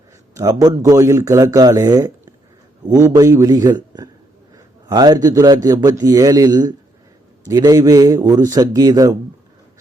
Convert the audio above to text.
அம்மன் கோயில் கிழக்காலே, ஊமை விழிகள். 1987இல் நினைவே ஒரு சங்கீதம்.